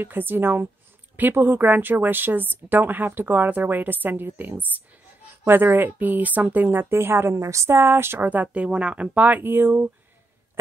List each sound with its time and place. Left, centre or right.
0.0 s speech: right